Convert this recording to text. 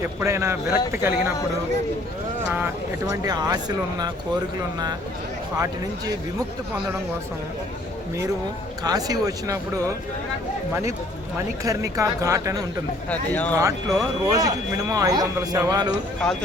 ఎప్పుడైనా విరక్తి కలిగినప్పుడు, ఎటువంటి ఆశలున్నా కోరికలున్నా వాటి నుంచి విముక్తి పొందడం కోసం మీరు కాశీ వచ్చినప్పుడు మణికర్ణికా ఘాట్ అని ఉంటుంది. ఈ ఘాట్లో రోజుకి మినిమం 500 శవాలు.